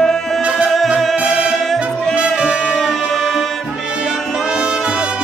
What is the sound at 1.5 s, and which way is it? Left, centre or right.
Music, centre.